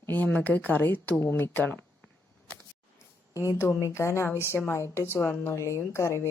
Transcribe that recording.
ഇനി നമുക്ക് കറി തൂമിക്കണം. ഇനി തൂമിക്കാൻ ആവശ്യമായിട്ട് ചുവന്നുള്ളിയും കറിവേപ്പിലയും.